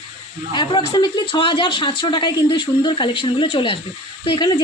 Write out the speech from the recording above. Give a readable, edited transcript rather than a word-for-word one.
Approximately 6700 টাকায় কিন্তু এই সুন্দর কালেকশনগুলো চলে আসবে। তো এখানে।